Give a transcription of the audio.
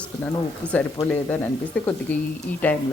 చూసుకున్నాను, ఉప్పు సరిపోలేదు అని అనిపిస్తే కొద్దిగా ఈ టైంలో.